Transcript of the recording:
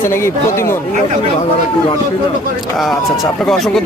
নাকি প্রতি মণ? আচ্ছা আচ্ছা, আপনাকে অসংখ্য।